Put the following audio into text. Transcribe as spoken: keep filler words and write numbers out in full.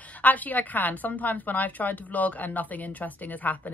Actually, I can. Sometimes when I've tried to vlog and nothing interesting is happening,